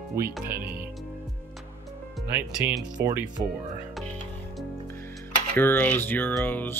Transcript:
Wheat penny, 1944. Euros, euros.